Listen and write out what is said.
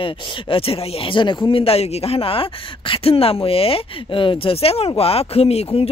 제가 예전에 국민다육이가 하나 같은 나무에 저 쌩얼과 금이 공존.